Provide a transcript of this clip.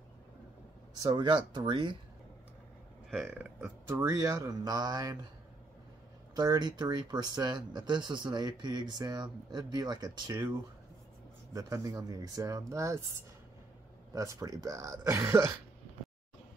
So we got 3. Hey, 3 out of 9. 33%. If this was an AP exam, it'd be like a 2, depending on the exam. That's pretty bad.